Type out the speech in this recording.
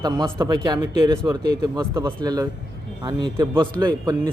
आता मस्तपैकी आम्ही टेरेसवरती इथे मस्त बसलेलो आहे आणि इथे बसलोय पण.